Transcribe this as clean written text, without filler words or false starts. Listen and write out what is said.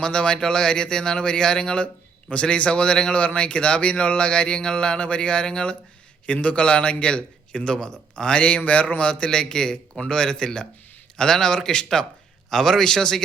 സംബന്ധമായിട്ടുള്ള കാര്യത്തിൽ നിന്നാണ് പരിഹാരങ്ങൾ. മുസ്ലിം സഹോദരങ്ങൾ പറഞ്ഞാൽ കിതാബിലുള്ള കാര്യങ്ങളിലാണ് പരിഹാരങ്ങൾ. ഹിന്ദുക്കളാണെങ്കിൽ ഹിന്ദു മതം. ആരെയും വേറൊരു മതത്തിലേക്ക് കൊണ്ടുവരത്തില്ല. അതാണ് അവർക്കിഷ്ടം. അവർ വിശ്വസിക്കുന്ന.